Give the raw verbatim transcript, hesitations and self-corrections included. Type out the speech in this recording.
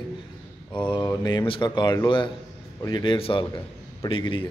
और नेम इसका कार्लो है और ये डेढ़ साल का है, पेडिग्री है।